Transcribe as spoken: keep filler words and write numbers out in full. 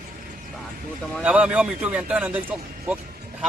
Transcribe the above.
તો તમારે હવે અમે આમ ઈંટો વેણતા હોય ને અંદર કોક કોક.